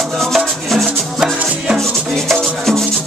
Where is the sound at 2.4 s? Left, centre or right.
Centre.